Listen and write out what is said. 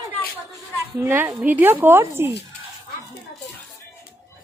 না, ভিডিও করছি।